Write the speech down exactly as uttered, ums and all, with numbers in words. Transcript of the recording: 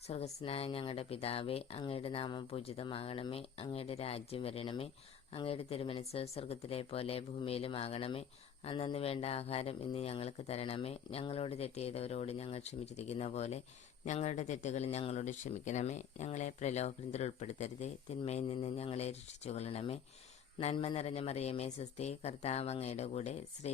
സ്വർഗസ്ഥനായ ഞങ്ങളുടെ പിതാവേ, അങ്ങയുടെ നാമം പൂജിതമാകണമേ. അങ്ങയുടെ രാജ്യം വരണമേ. അങ്ങയുടെ തിരുമനസ് സ്വർഗത്തിലെ പോലെ ഭൂമിയിലുമാകണമേ. അന്നന്ന് വേണ്ട ആഹാരം ഇന്ന് ഞങ്ങൾക്ക് തരണമേ. ഞങ്ങളോട് തെറ്റ് ചെയ്തവരോട് ഞങ്ങൾ ക്ഷമിച്ചിരിക്കുന്ന പോലെ ഞങ്ങളുടെ തെറ്റുകൾ ഞങ്ങളോട് ക്ഷമിക്കണമേ. ഞങ്ങളെ പ്രലോഭനത്തിൽ ഉൾപ്പെടുത്തരുതേ, തിന്മയിൽ നിന്ന് ഞങ്ങളെ രക്ഷിച്ചുകൊള്ളണമേ. നന്മ നിറഞ്ഞ മറിയമേ സ്വസ്തി, കർത്താവ് അങ്ങയുടെ കൂടെ സ്ത്രീ.